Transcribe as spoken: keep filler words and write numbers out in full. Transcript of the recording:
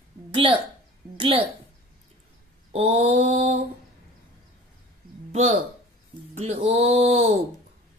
Gl, gl. O, B, globe.